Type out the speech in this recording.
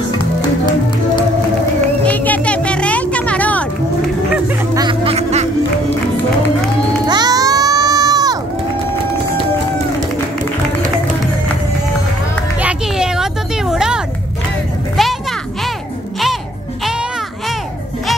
Y que te perré el camarón. ¡Oh! Y aquí llegó tu tiburón. Venga.